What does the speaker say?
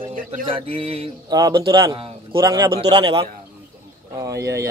Terjadi benturan, kurangnya benturan ya Bang? Ya, oh iya.